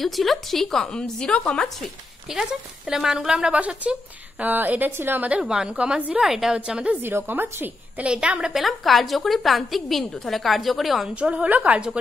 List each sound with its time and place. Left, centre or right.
0.0 s a woman's voice: centre
1.8 s a woman's voice: centre
3.5 s a woman's voice: right
5.4 s a woman's voice: centre
6.2 s a woman's voice: centre
6.5 s a woman's voice: centre
7.0 s a woman's voice: right
8.0 s a woman's voice: centre
8.5 s a woman's voice: centre
11.1 s a woman's voice: right